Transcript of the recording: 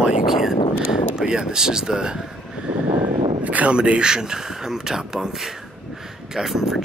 While you can. But yeah, this is the accommodation. I'm top bunk. Guy from Virginia.